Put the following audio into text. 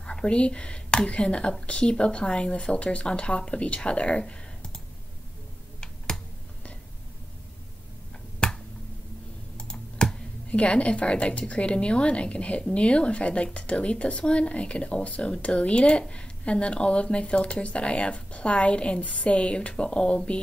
Property, you can keep applying the filters on top of each other. Again, if I'd like to create a new one, I can hit new. If I'd like to delete this one, I could also delete it. And then all of my filters that I have applied and saved will all be